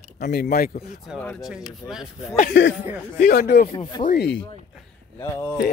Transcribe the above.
I mean Michael. He gonna do it for free. No.